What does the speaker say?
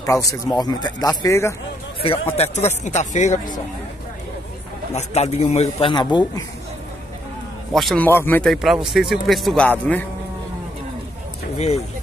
Para vocês o movimento da feira. A feira acontece toda quinta-feira, pessoal. Na cidade de Limoeiro, Pernambuco. Mostrando o movimento aí para vocês e o preço do gado, né? Deixa eu ver aí.